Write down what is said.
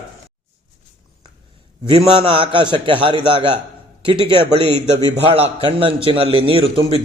ವಿಮಾನ ಆಕಾಶಕ್ಕೆ ಹಾರಿದಾಗ ಕಿಟಿಕಿಯ ಬಳಿ ಇದ್ದ ವಿಭಾಳ ಕಣ್ಣಂಚಿನಲ್ಲಿ ನೀರು ತುಂಬಿದ್ದು.